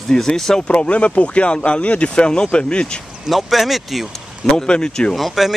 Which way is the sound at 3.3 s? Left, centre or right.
Centre.